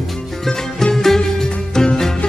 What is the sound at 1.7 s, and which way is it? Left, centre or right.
Music, left.